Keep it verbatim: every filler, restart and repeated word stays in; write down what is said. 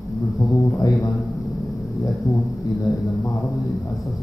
من الحضور أيضا يأتون إلى إلى المعرض على أساس.